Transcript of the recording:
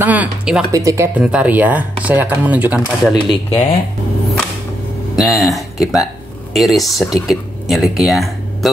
Teng iwak pitike bentar ya, saya akan menunjukkan pada Lilike. Nah, kita iris sedikit ya Lik ya.